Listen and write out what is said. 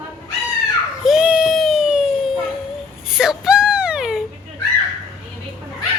Super.